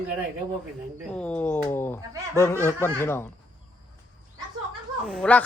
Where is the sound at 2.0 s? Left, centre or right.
Centre.